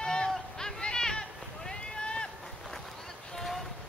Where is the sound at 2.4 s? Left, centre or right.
Centre.